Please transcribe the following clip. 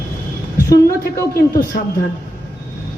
শূন্য থেকেও কিন্তু সাবধান।